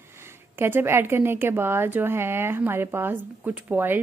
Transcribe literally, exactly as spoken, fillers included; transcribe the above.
Ketchup add करने के बाद जो है हमारे पास कुछ बॉइल्ड।